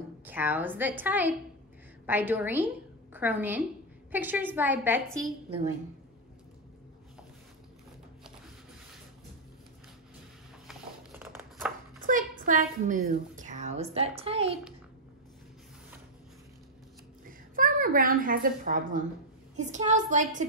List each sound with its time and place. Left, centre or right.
0.2 s a woman's voice: centre
10.7 s a sound: centre
12.1 s a woman's voice: right
17.3 s a woman's voice: right